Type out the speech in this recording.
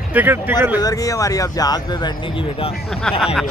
Ticket गुजर गई हमारी अब जहाज पे बैठने की बेटा।